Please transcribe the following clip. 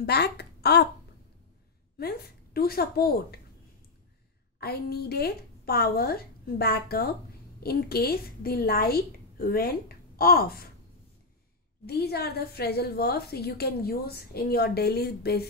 Back up means to support. I needed power backup in case the light went off. These are the phrasal verbs you can use in your daily basis.